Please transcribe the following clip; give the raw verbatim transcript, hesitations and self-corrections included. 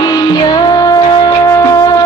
Nhớ.